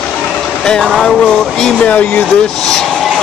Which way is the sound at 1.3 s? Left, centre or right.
Left.